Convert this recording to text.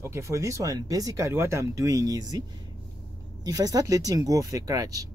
Okay, for this one, basically what I'm doing is, if I start letting go of the clutch,